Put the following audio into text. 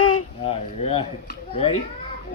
All right. Ready?